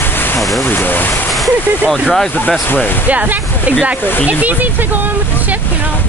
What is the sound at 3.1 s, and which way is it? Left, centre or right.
Speech, right.